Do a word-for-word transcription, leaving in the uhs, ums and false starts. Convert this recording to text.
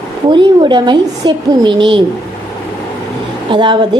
புரிவுடைமை செப்புமினே. அதாவது.